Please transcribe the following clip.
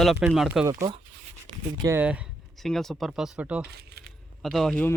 Development ಮಾಡ್ಕೋಬೇಕು. ಇದಕ್ಕೆ single super phosphate ಅಥವಾ.